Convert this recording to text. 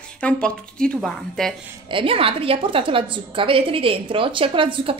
È un po' tutto titubante. Mia madre gli ha portato la zucca, vedete lì dentro? C'è quella zucca.